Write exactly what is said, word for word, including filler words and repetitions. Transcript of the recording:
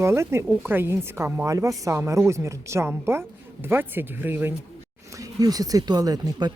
Туалетний українська мальва, саме розмір джамба, двадцять гривень. І ось цей туалетний папір.